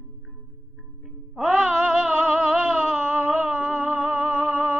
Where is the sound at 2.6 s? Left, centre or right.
Right.